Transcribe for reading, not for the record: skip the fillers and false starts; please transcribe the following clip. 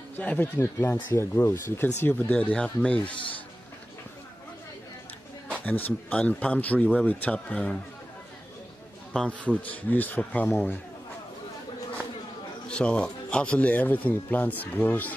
So everything he plants here grows. You can see over there they have maize and some and palm tree where we tap palm fruits used for palm oil. So absolutely everything he plants grows.